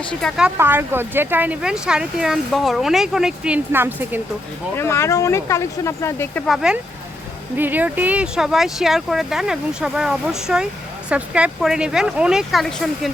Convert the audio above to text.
80 টাকা পার গজ, যেটাই নেবেন 3.5 হাত বহর। অনেক অনেক প্রিন্ট নামছে কিন্তু, এরকম আরও অনেক কালেকশন আপনারা দেখতে পাবেন। ভিডিওটি সবাই শেয়ার করে দেন এবং সবাই অবশ্যই সাবস্ক্রাইব করে নেবেন। অনেক কালেকশন কিন্তু।